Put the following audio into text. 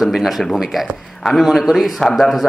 বিন্যাসের ভূমিকায়। আমি মনে করি সাজ্জাদ হোসেন।